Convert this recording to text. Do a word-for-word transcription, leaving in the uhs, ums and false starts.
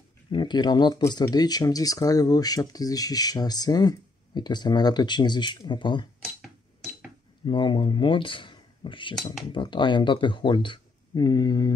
Ok, l-am luat pe ăsta de aici și am zis că are vreo șaptezeci și șase. Uite, asta mi arată cincizeci. Opa. Normal mode. Nu știu ce s-a întâmplat. A, i-am dat pe hold. Mm.